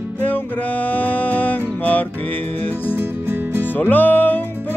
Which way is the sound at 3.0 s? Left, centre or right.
Right.